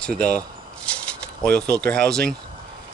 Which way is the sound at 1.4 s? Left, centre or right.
Centre.